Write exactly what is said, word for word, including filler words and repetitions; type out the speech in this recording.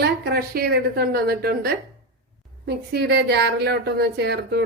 Crush ചെയ്തെടുത്തോണ്ട് വന്നിട്ടുണ്ട്. മിക്സിയുടെ ജാറിലോട്ടൊന്ന് ചേർത്ത്.